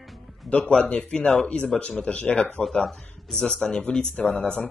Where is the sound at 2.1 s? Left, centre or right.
Left.